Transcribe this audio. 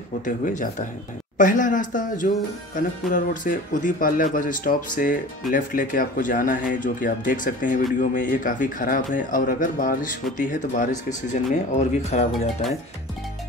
होते हुए जाता है। पहला रास्ता जो कनकपुरा रोड से उदीपाल्या बस स्टॉप से लेफ़्ट लेके आपको जाना है, जो कि आप देख सकते हैं वीडियो में, ये काफ़ी ख़राब है और अगर बारिश होती है तो बारिश के सीज़न में और भी ख़राब हो जाता है।